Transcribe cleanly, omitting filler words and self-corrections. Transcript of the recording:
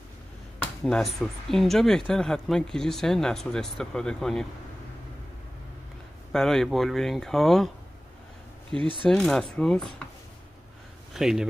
نسوز. اینجا بهتر حتما گریس نسوز استفاده کنیم. برای بولبرینگ ها گریس نسوز خیلی.